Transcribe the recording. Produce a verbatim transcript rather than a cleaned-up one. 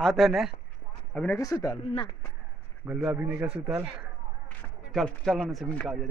आते ने अभी नहीं के सुतल ना। गलुआ अभी नहीं के सुतल। चल चल ना से घूम के आ जा।